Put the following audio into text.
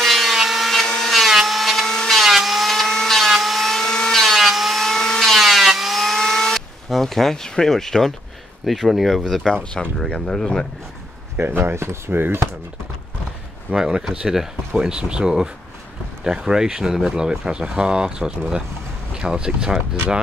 Okay, it's pretty much done. Needs running over the belt sander again though, doesn't it? To get it nice and smooth, and you might want to consider putting some sort of decoration in the middle of it, perhaps a heart or some other Celtic type design.